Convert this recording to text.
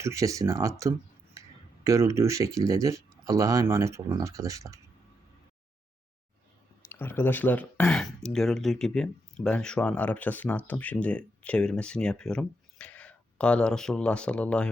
Türkçesini attım. Görüldüğü şekildedir. Allah'a emanet olun arkadaşlar. Arkadaşlar, görüldüğü gibi ben şu an Arapçasını attım. Şimdi çevirmesini yapıyorum. Kâle Resulullah sallallahu